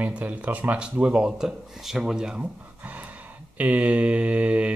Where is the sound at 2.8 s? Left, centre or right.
Right.